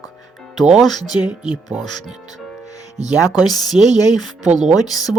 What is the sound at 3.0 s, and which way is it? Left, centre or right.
Speech, left.